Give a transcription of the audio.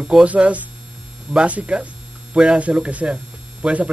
Cosas básicas puedes hacer lo que sea. Puedes aprender.